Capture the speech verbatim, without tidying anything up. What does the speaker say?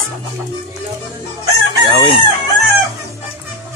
Gawin.